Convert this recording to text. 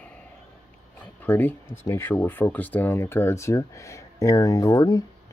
Pretty. Let's make sure we're focused in on the cards here. Aaron Gordon.